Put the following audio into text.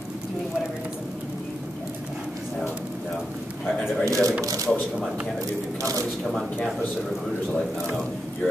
doing whatever it is that we need to do to get a job. So. Yeah. And are you having folks come on campus? Do companies come on campus and recruiters are like, no, you're